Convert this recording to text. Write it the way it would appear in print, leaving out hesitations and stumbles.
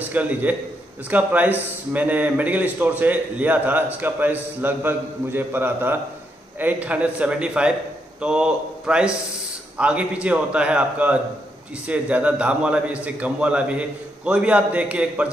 कर लीजिए। इसका प्राइस मैंने मेडिकल स्टोर से लिया था। इसका प्राइस लगभग मुझे पड़ा था 875। तो प्राइस आगे पीछे होता है आपका, इससे ज़्यादा दाम वाला भी, इससे कम वाला भी है। कोई भी आप देख के एक।